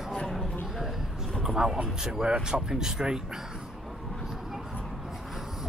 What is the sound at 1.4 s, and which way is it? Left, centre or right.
Speech, centre.